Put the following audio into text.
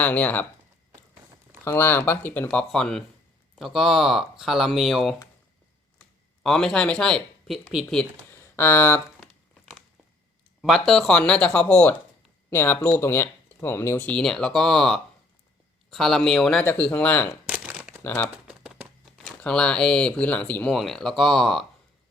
างเนี่ยครับ ข้างล่างปะที่เป็นป๊อปคอร์น แล้วก็คาราเมล อ๋อไม่ใช่ไม่ใช่ผิดผิดผิด Butter corn น่าจะข้าวโพดเนี่ยครับรูปตรงเนี้ยที่ผมนิ้วชี้เนี่ย แล้วก็ คาราเมลน่าจะคือข้างล่าง นะครับ ข้างล่างเอ้พื้นหลังสีม่วงเนี่ย แล้วก็